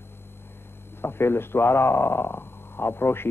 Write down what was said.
Ça fait l'histoire a approché.